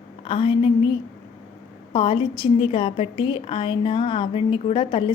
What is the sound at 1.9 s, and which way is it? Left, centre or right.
A woman's voice, left.